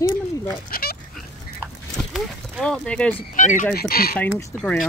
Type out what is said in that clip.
Emily, look. Oh, there goes the container to the ground.